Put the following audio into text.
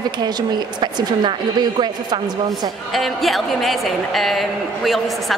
Occasion we expecting from that? It'll be great for fans, won't it? Yeah, it'll be amazing. We obviously